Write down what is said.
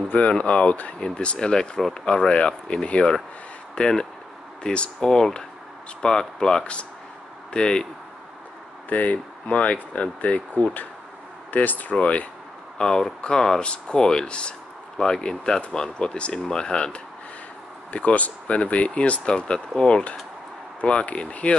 Worn out in this electrode area in here, then these old spark plugs, they might and they could destroy our car's coils, like in that one what is in my hand. Because when we install that old plug in here,